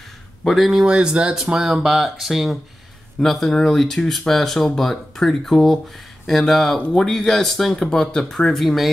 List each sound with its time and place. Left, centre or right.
0.5 s speech: centre
0.9 s speech: centre
6.8 s speech: left
7.1 s speech: centre
8.5 s speech: centre